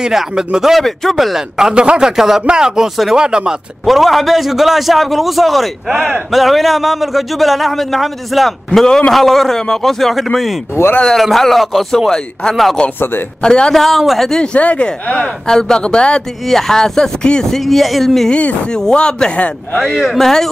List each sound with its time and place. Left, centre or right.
0.0 s speech: centre
0.7 s speech: centre
3.8 s speech: centre
5.9 s speech: centre
6.3 s speech: centre
8.7 s speech: centre
13.4 s speech: centre
13.8 s speech: centre
14.4 s speech: left
15.4 s speech: centre
16.4 s speech: centre
17.5 s speech: centre
18.3 s speech: left
19.8 s speech: centre